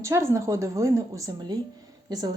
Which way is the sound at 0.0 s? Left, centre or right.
Centre.